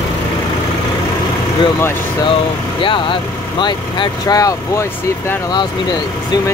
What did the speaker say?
Real much. So yeah, I might have to try out voice, see if that allows me to zoom in.